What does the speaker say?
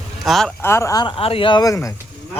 আর আর আর আর ইয়া হবে না।